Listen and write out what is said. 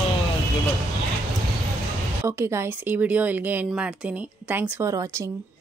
Okay guys, ಈ video ಇಲ್ಲಿಗೆ end ಮಾಡ್ತೀನಿ. Thanks for watching.